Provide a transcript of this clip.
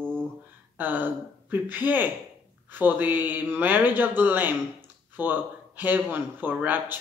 prepare for the marriage of the Lamb, for heaven, for rapture.